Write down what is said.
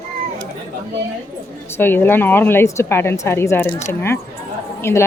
So இதெல்லாம் normalised pattern சாரீஸாக இருந்துச்சுங்க. இதில்.